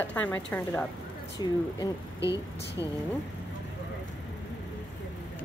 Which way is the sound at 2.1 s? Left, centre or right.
Centre.